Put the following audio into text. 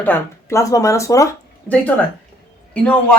Term plus বা minus করা যাইতো না। ইনো।